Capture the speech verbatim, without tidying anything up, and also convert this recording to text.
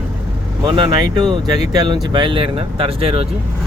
మొన్న నైటు జగిత్యాల నుంచి బయలుదేరిన థర్స్డే రోజు.